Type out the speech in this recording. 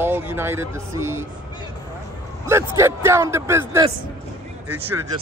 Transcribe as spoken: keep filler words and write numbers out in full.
All united to see. Let's get down to business. It should have just.